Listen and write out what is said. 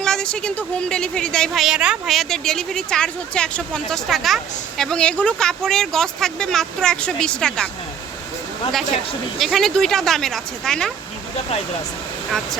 বাংলাদেশে কিন্তু home delivery দেয় ভাইয়ারা। ভাইয়াদের ডেলিভারি চার্জ হচ্ছে 150 টাকা এবং এগুলো কাপড়ের গজ থাকবে মাত্র 120 টাকা। দেখেন, এখানে দুইটা দামের আছে, তাই না? দুটা প্রাইজের আছে। আচ্ছা।